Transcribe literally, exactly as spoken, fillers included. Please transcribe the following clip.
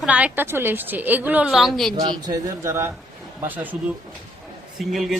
এখন আরেকটা চলে এসেছে, এগুলো লং গেঞ্জি। সাইজের, যারা বাসায় শুধু সিঙ্গেল।